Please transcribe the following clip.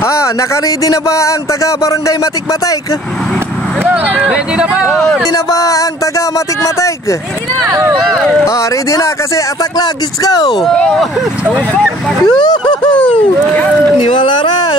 Naka-ready na ba ang taga Barangay Matikmatik? Ready na ba? Ready na ba ang taga Matikmatik? Ready na! Ready na kasi attack la. Let's go! Woohoo! Niwala ra.